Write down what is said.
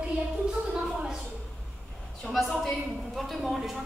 Recueillir toutes sortes d'informations. Sur ma santé, mon comportement, les gens.